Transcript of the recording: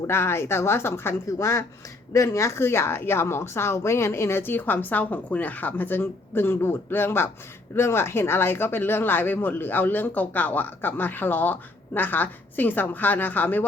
ได้ แต่ว่าสำคัญคือว่าเดือนนี้คืออย่าหมองเศร้า ไม่งั้น energy ความเศร้าของคุณนะคะมันจะดึงดูดเรื่องแบบเห็นอะไรก็เป็นเรื่องร้ายไปหมด หรือเอาเรื่องเก่าๆอ่ะกลับมาทะเลาะนะคะ สิ่งสำคัญนะคะไม่ว่า